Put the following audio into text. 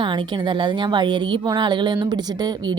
കാണിക്കണത്. അല്ലാതെ ഞാൻ വഴിയരികിൽ പോണ ആളുകളെയൊന്നും പിടിച്ചിട്ട് വീഡിയോ.